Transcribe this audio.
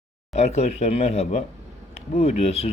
Arkadaşlar merhaba. Bu videoda